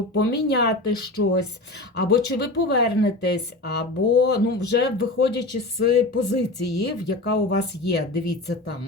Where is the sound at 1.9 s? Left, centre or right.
Left.